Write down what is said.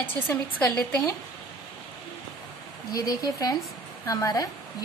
अच्छे से मिक्स कर लेते हैं। ये देखिए फ्रेंड्स, हमारा।